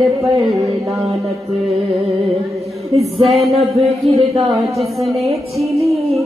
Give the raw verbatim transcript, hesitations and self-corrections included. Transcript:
पर लानत। ज़ैनब की रिदा जिसने छीनी।